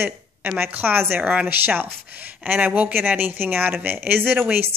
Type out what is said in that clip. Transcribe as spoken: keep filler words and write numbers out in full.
In my closet or on a shelf, and I won't get anything out of it. Is it a waste?